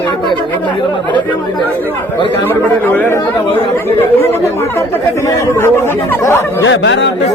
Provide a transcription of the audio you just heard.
ಏ ಬಾರ.